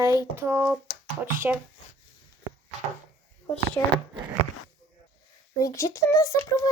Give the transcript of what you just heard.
Ej, to chodźcie. Chodźcie. No i gdzie ty nas zaprowadziłeś?